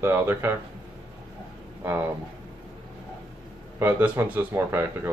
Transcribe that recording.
the other car. But this one's just more practical.